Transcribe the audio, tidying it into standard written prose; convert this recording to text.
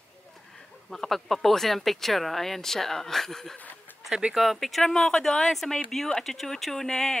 Makapagpa-post ng picture, oh. Ayan siya, oh. Sabi ko, picture mo ako doon sa may view at chuchuchune.